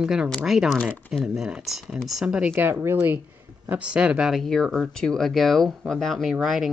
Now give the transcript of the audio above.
I'm going to write on it in a minute. And somebody got really upset about a year or two ago about me writing.